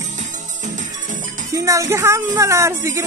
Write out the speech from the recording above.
Finalga hammalaringiz.